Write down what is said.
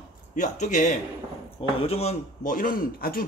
이 앞쪽에 요즘은 뭐 이런 아주